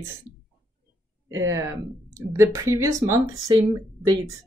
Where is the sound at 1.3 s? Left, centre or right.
Centre.